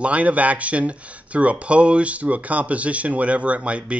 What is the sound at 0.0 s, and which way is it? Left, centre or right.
Speech, right.